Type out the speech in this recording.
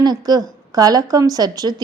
அவனுக்குக் கலக்கம் சற்று.